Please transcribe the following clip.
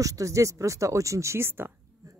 Что здесь просто очень чисто.